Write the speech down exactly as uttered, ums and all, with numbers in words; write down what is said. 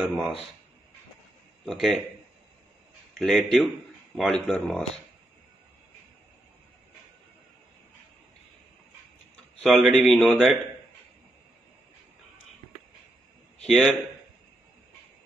Mass. Okay, relative molecular mass. So already we know that here.